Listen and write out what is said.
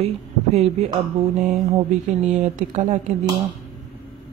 फिर भी अब्बू ने हॉबी के लिए टिक्का ला के दिया।